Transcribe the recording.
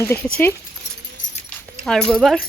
দেখেছি। আর এবার।